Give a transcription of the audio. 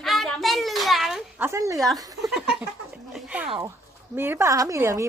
เส้นเหลือง เอาเส้นเหลือง มีเปล่า มีหรือเปล่าคะมีเหลืองมี